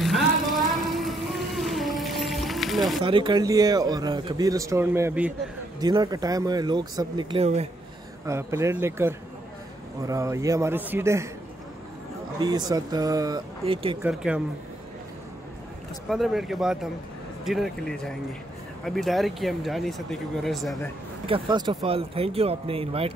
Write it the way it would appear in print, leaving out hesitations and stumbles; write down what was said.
हमने अफ्तारी कर ली है और कबीर रेस्टोरेंट में अभी डिनर का टाइम है, लोग सब निकले हुए हैं प्लेट लेकर और ये हमारी सीट है। अभी इस वक्त एक एक करके हम 10-15 मिनट के बाद हम डिनर के लिए जाएंगे। अभी डायरेक्ट ही हम जा नहीं सकते क्योंकि रश ज़्यादा है। ठीक है, first of all thank you आपने इनवाइट।